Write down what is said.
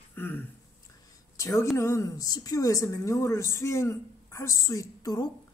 제어기는 CPU에서 명령어를 수행할 수 있도록.